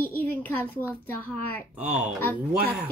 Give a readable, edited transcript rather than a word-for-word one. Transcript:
He even comes with the heart. Oh, wow.